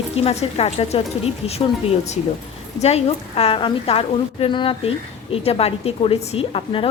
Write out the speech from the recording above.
ভেটকি মাছের কাঁটা চচ্চড়ি ভীষণ প্রিয় ছিল। যাই হোক, আমি তার অনুপ্রেরণাতেই এইটা বাড়িতে করেছি। আপনারাও।